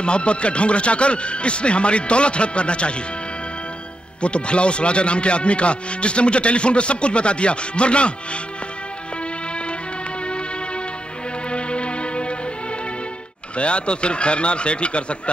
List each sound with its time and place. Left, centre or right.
0.0 s speech: left
4.2 s speech: left
9.5 s music: left
13.6 s speech: left